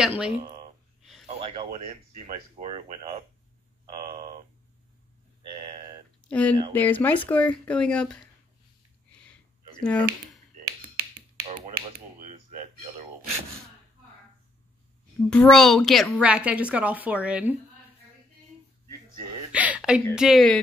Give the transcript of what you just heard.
Gently. Oh, I got one in. See, my score went up. And there's my score going up. No. Or one of us will lose, that the other will win. Bro, get wrecked. I just got all four in. You did? I did.